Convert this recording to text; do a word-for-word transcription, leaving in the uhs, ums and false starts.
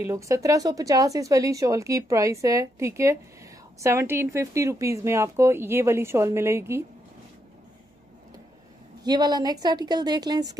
लोग सत्रह सौ पचास इस वाली शॉल की प्राइस है, ठीक है। Seventeen fifty rupees में आपको ये वाली शॉल मिलेगी। ये वाला नेक्स्ट आर्टिकल देख लें। इसके।